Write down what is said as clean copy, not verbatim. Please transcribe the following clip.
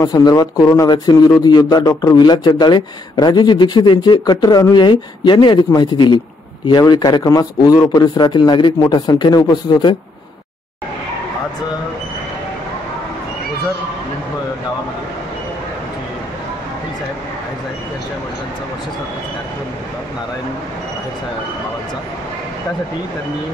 संदर्भात corona vaccine विरोधी योद्धा डॉक्टर विलास जगदाळे, राजूजी दीक्षित यांचे कट्टर अनुयायी यांनी अधिक माहिती दिली. यावेळी कार्यक्रमास ओझर परिसरातील नागरिक मोठ्या संख्येने उपस्थित होते. आज ओझर गावामध्ये आमचे पाटील साहेब, आहेर साहेब यांच्या वडिलांचा वर्षश्राद्धाचा कार्यक्रम होता, नारायण आहेर साहेब बाबांचा. त्यासाठी त्यांनी.